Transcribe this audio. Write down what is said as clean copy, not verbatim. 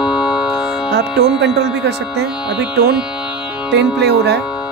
आप tone control भी कर सकते हैं। अभी टोन 10 प्ले हो रहा है।